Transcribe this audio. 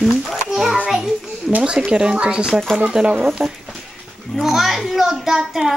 Bueno, si quieres, entonces sácalos de la bota. No, los de atrás.